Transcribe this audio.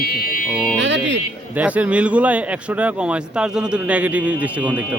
ও, দেশের মিলগুলো 100 টাকা কমাইছে, তার জন্য তো নেগেটিভ দৃষ্টিকোণ দেখতে।